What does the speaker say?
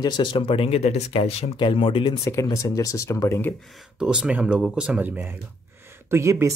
System पढ़ेंगे, that is calcium calmodulin second messenger system पढ़ेंगे, तो उसमें हम लोगों को समझ में आएगा। तो ये।